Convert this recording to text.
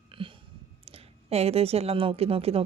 ഏകദേശം എല്ലാം നോക്കി നോക്കി നോക്കി.